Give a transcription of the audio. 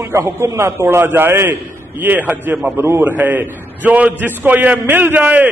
का हुक्म ना तोड़ा जाए, ये हज मबरूर है। जो जिसको ये मिल जाए।